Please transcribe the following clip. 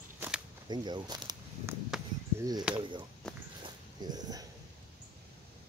Bingo. Yeah, there we go. Yeah.